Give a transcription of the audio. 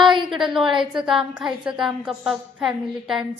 इकडं लोळायचं काम, खायचं काम, गप्पा, फॅमिली टाइम.